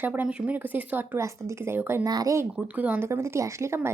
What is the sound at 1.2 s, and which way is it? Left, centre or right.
Speech, right.